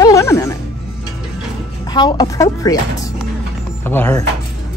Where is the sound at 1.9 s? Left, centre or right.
Centre.